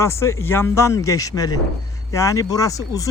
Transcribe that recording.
Burası yandan geçmeli. Yani burası uzun.